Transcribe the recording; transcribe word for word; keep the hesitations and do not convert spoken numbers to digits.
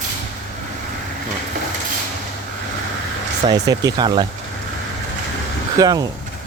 ใส่ safety clutch เลย เครื่อง